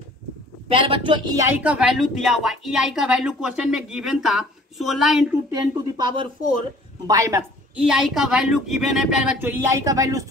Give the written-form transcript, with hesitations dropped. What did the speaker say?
प्यारे बच्चों EI का वैल्यू दिया हुआ, EI का वैल्यू क्वेश्चन में गिवन था 16 into 10 to the power 4 by max. EI का वैल्यू गिवन है प्यारे बच्चों, EI का वैल्यू।